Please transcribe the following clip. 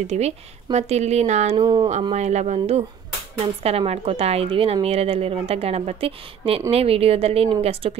ಇದ್ದೀವಿ. ಮತ್ತು ಇಲ್ಲಿ ನಾನು ಅಮ್ಮ ಎಲ್ಲ ಬಂದು ನಮಸ್ಕಾರ ಮಾಡ್ಕೋತಾ ಇದ್ದೀವಿ. ನಮ್ಮ ಏರಿಯಾದಲ್ಲಿರುವಂಥ ಗಣಪತಿ. ನಿನ್ನೆ ವಿಡಿಯೋದಲ್ಲಿ ನಿಮ್ಗೆ ಅಷ್ಟು.